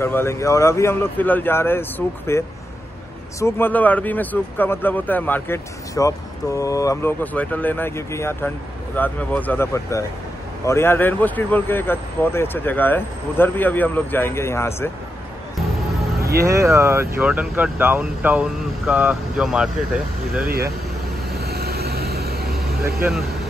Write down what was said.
करवा लेंगे। और अभी हम लोग फ़िलहाल जा रहे हैं सूख पे। सूख मतलब अरबी में सूख का मतलब होता है मार्केट, शॉप। तो हम लोगों को स्वेटर लेना है क्योंकि यहाँ ठंड रात में बहुत ज़्यादा पड़ता है। और यहाँ रेनबो स्ट्रीट बोल के एक बहुत ही अच्छा जगह है, उधर भी अभी हम लोग जाएंगे यहाँ से। ये है जॉर्डन का डाउनटाउन का जो मार्केट है, इधर ही है। लेकिन।